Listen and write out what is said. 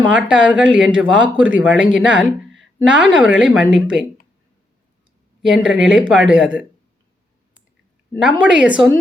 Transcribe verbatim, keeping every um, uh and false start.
மாட்டார்கள் என்று வாக்குறுதி வழங்கினால் நான் அவர்களை மன்னிப்பேன் என்ற நிலைப்பாடு அது. நம்முடைய சொந்த.